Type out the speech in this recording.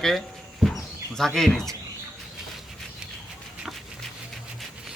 ঝাঁকিয়ে নিচ্ছি।